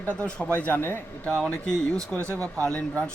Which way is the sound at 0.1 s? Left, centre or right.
Centre.